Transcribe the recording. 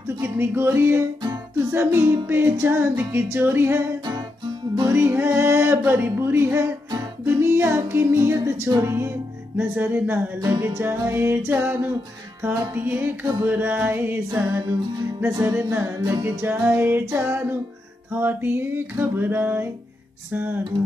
तू कितनी गोरी है, तू जमीन पे चांद की चोरी है, बुरी है बड़ी बुरी है, दुनिया की नीयत छोड़िए, नजर ना लग जाए जानू, थॉट ये घबराए सानू, नजर ना लग जाए जानू, थॉट ये घबराए सानू।